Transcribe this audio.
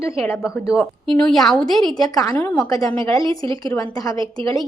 ಹೇಳಬಹುದು. ಇನ್ನು ಯಾವುದೇ ರೀತಿಯ ಕಾನೂನು ಮೊಕದ್ದಮೆಗಳಲ್ಲಿ ಸಿಲುಕಿರುವಂತಹ ವ್ಯಕ್ತಿಗಳಿಗೆ.